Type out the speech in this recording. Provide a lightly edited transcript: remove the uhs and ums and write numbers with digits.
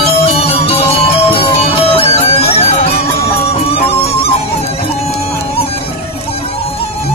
(no speech)